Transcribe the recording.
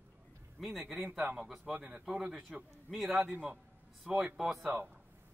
Mi ne grintamo, gospodine Turudiću, mi radimo svoj posao.